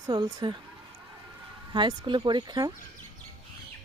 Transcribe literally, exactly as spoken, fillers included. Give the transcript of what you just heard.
চলছে হাই স্কুলে পরীক্ষা।